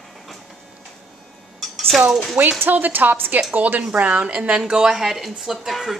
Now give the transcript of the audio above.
So wait till the tops get golden brown and then go ahead and flip the